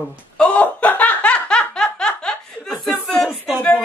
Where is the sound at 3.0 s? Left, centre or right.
Centre.